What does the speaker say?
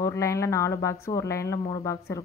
ஒரு லைனில் 4 பாக்ஸு, ஒரு லைனில் 3 பாக்ஸ் இருக்கும்.